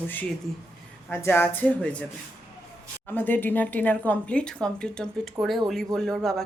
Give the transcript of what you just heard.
বসিয়ে দিই, আর যা আছে হয়ে যাবে। আমাদের ডিনার টিনার কমপ্লিট টমপ্লিট করে অলি বললো ওর বাবা।